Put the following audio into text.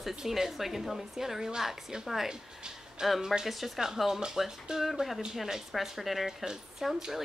Has seen it, so he can tell me, Sienna, relax, you're fine. Marcus just got home with food. We're having Panda Express for dinner because it sounds really